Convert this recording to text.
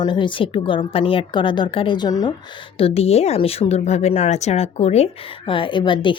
মনে হয়েছে একটু গরম পানি অ্যাড করা দরকার এজন্য। তো দিয়ে আমি সুন্দরভাবে নাড়াচাড়া করে এবার দেখে।